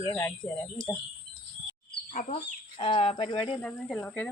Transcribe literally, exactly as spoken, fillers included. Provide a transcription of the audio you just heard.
കാണിച്ചു തരാം കേട്ടോ. അപ്പോൾ പരിപാടി എന്താണെന്ന് ചിലർക്കൊക്കെ.